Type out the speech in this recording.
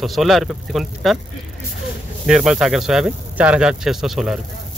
16 रुपये प्रति क्विंटल। निर्मल सागर सोयाबीन 4616 रुपये।